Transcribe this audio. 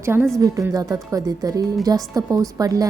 छानच भेटून जातात कधीतरी. जास्त पाऊस पडल्या.